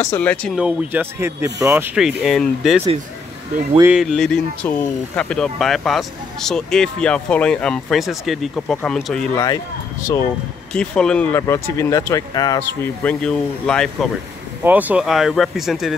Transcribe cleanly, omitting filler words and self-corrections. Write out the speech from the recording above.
Just to let you know, we just hit the Broad Street, and this is the way leading to Capitol Bypass. So if you are following, I'm Francis K. Korkpor coming to you live. So keep following Liberia TV Network as we bring you live coverage. Also, I represented